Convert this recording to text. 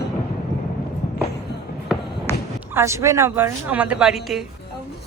আসবেন আবার আমাদের বাড়িতে।